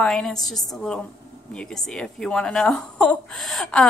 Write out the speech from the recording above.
It's just a little mucusy if you want to know.